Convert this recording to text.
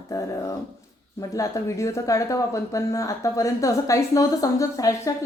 तर म्हटलं आता व्हिडिओ तर काढत आहोत आपण, पण आतापर्यंत असं काहीच नव्हतं समजत. हॅशटॅग.